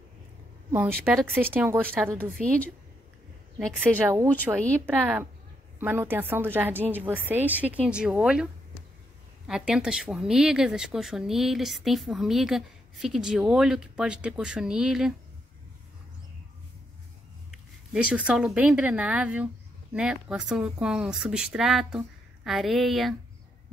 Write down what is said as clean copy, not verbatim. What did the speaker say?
Bom, espero que vocês tenham gostado do vídeo, né, que seja útil aí para manutenção do jardim de vocês. Fiquem de olho, atento às formigas, às cochonilhas. Se tem formiga, fique de olho que pode ter cochonilha. Deixe o solo bem drenável, né, com substrato, areia.